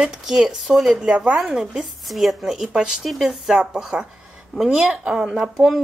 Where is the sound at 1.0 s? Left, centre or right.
Centre.